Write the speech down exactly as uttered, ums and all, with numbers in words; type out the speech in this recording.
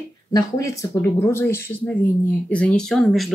Находится под угрозой исчезновения и занесен в.